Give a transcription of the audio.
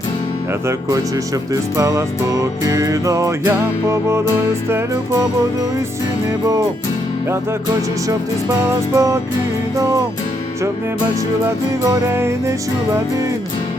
Я так хочу, щоб ти спала спокійно. Я побудую стелю, побудую стіни, бо я так хочу, щоб ти спала спокійно, щоб не бачила ти горя і не чула війн.